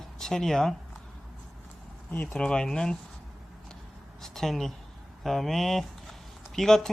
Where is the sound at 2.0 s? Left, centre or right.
Left.